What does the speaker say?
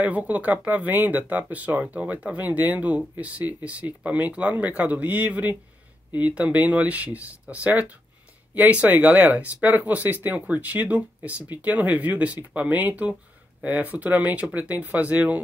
Eu vou colocar para venda, tá, pessoal? Então vai estar vendendo esse equipamento lá no Mercado Livre e também no OLX, tá certo? E é isso aí, galera. Espero que vocês tenham curtido esse pequeno review desse equipamento. Futuramente eu pretendo fazer